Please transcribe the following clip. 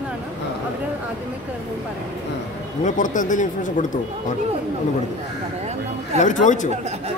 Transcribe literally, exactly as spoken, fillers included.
അവർ ആദ്യമേ കയറുമ്പോൾ പറയുന്നത്. നിങ്ങൾ പുറത്ത് എന്തെങ്കിലും ഇൻഫർമേഷൻ കൊടുത്തോ? ഒന്നും കൊടുത്തു? അവർ ചോദിച്ചോ?